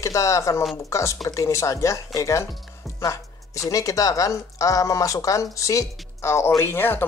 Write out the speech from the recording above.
Kita akan membuka seperti ini saja, ya kan. Nah, di sini kita akan memasukkan si olinya atau